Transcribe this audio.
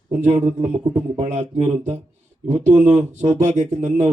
ಮಂಜೇಗೌಡರು ನಮ್ಮ ಕುಟುಂಬಕ್ಕೆ ಭಾಳ ಆತ್ಮೀಯರು ಅಂತ. ಇವತ್ತು ಒಂದು ಸೌಭಾಗ್ಯ, ಯಾಕೆ ನನ್ನ.